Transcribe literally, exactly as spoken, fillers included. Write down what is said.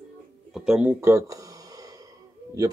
Потому как я